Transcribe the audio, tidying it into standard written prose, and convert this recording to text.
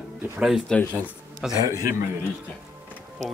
I Playstations himmelrike.